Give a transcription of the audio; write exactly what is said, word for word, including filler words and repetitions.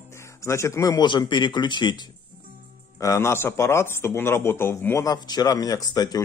Значит, мы можем переключить наш аппарат, чтобы он работал в моно. Вчера меня, кстати,